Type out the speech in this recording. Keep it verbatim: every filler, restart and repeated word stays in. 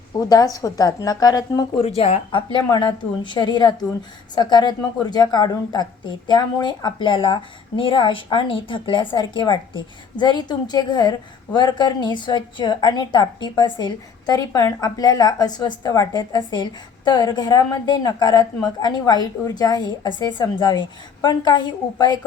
उदास होतात. नकारात्मक ऊर्जा आपल्या मनातून, शरीरातून सकारात्मक ऊर्जा काढून टाकते. त्यामुळे आपल्याला निराश आणि थकल्यासारखे वाटते. जरी तुमचे घर वरकरणी स्वच्छ आणि टापटीप असेल तरी पण आपल्याला अस्वस्थ वाटत असेल तर घरामध्ये नकारात्मक आणि वाईट ऊर्जा आहे असे समजावे. पण काही उपाय.